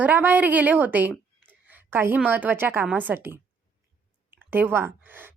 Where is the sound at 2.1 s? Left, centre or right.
Right.